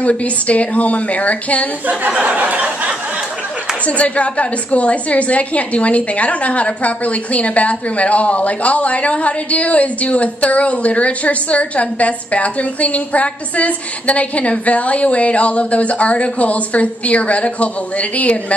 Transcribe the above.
Would be stay-at-home American. Since I dropped out of school, I can't do anything. I don't know how to properly clean a bathroom at all. Like, all I know how to do is do a thorough literature search on best bathroom cleaning practices. Then I can evaluate all of those articles for theoretical validity and